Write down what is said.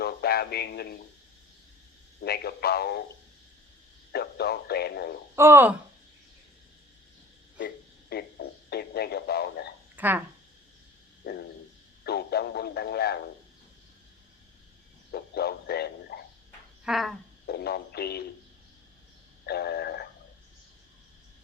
หลวงตามีเงินในกระเป๋าเกือบ200,000เลย โอ้ ติดในกระเป๋านะ ค่ะ ถูกทั้งบนทั้งล่างเกือบ200,000 ค่ะ ไปนอนฟรี